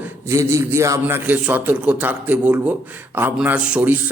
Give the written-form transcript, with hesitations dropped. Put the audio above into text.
যে দিক দিয়ে আপনাকে সতর্ক থাকতে বলবো, আপনার শরীর।